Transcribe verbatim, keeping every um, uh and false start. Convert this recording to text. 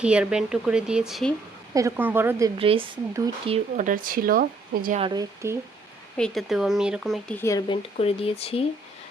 Hair ব্যান্ডও করে দিয়েছি। এরকম বড়দের ড্রেস দুইটি অর্ডার ছিল, এই যে আরও একটি, এইটাতেও আমি এরকম একটি হেয়ার ব্যান্ড করে দিয়েছি।